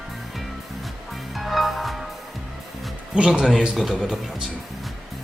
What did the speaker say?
Urządzenie jest gotowe do pracy.